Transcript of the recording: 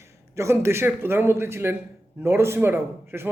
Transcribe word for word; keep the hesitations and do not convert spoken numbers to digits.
যখন দেশের প্রধানমন্ত্রী ছিলেন নরসিমা রাও, সে সময়।